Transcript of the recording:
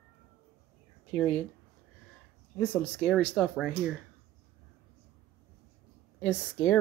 Period. There's some scary stuff right here. It's scary.